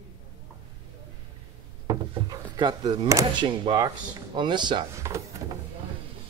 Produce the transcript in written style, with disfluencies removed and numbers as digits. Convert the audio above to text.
Got the matching box on this side.